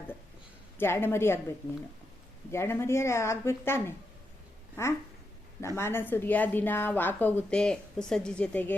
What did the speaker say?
ಜಾಣ ಮರಿ ಆಗ್ಬೇಕು ನೀನು. ಜಾಣ ಮರಿ ಆಗ್ಬೇಕು ತಾನೆ? ಹಾಂ, ನಮ್ಮ ಆನಂದ್ ಸೂರ್ಯ ದಿನ ವಾಕ್ ಹೋಗುತ್ತೆ ಪುಸಜ್ಜಿ ಜೊತೆಗೆ.